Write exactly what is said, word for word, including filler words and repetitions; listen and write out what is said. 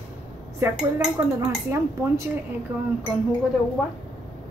¿Se acuerdan cuando nos hacían ponche eh, con, con jugo de uva?